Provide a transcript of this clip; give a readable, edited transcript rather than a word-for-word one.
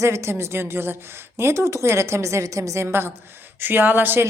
Evi temizliyorsun diyorlar. Niye durduk yere temiz evi temizleyin bakın. Şu yağlar şey.